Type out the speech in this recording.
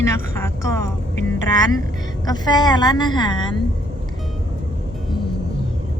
นะคะก็เป็นร้านกาแฟร้านอาหาร